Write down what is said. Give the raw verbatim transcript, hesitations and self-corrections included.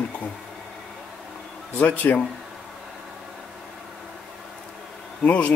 Затем нужно.